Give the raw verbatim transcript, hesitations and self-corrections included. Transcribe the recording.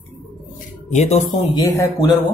ये दोस्तों ये है कूलर वो।